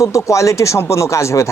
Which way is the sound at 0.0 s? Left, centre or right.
Left.